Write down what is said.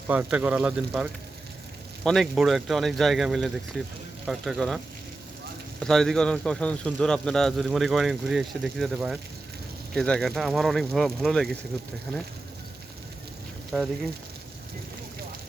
পার্কটা করা আলাউদ্দিন পার্ক অনেক বড় একটা, অনেক জায়গা মিলে দেখছি পার্কটা করা। চারিদিকে অনেক অসাধারণ সুন্দর। আপনারা যদি মনে করেন ঘুরে এসে দেখে যেতে পারেন এই জায়গাটা। আমার অনেক ভালো ভালো লেগেছে ঘুরতে এখানে চারিদিকে।